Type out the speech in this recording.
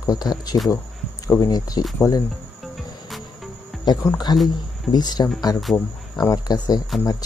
কথা ছিল। অভিনেত্রী বলেন, এখন খালি বিশ্রাম আর ঘুম। আমার কাছে আমার।